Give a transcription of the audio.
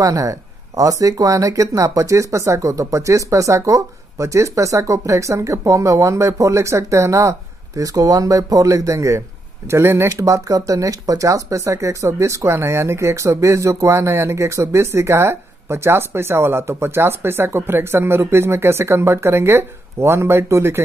है, 80 कॉइन है कितना, 25 पैसा को, तो 25 पैसा को फ्रैक्शन के फॉर्म में 1/4 लिख सकते हैं ना, तो इसको 1/4 लिख देंगे। चलिए नेक्स्ट बात करते हैं। नेक्स्ट 50 पैसा के 120 कॉइन है, यानी कि 120 जो कॉइन है यानी कि 120 सिक्का है 50 पैसा वाला, तो 50 पैसा को फ्रैक्शन में रुपीज में कैसे कन्वर्ट करेंगे, 1/2 लिखेंगे।